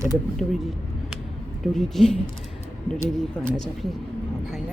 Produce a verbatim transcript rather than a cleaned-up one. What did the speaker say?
เดี๋ยวดูดีๆดูดีๆดูดีๆก่อนนะจ๊ะพี่ขออภัยนะ